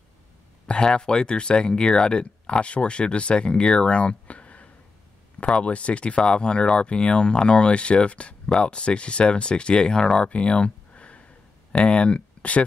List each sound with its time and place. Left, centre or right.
0.7 s speech: centre